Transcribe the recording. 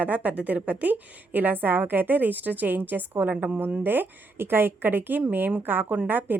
కదా పెద్ద తిరుపతి. ఇలా సేవకైతే రిజిస్టర్ చేయించేసుకోవాలంట ముందే. ఇక ఇక్కడికి మేము కాకుండా.